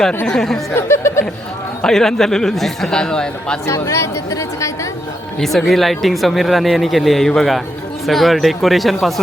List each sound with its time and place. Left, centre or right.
0.3 s speech: centre
0.7 s speech: left
1.8 s speech: centre
4.3 s a woman's voice: left
5.4 s speech: centre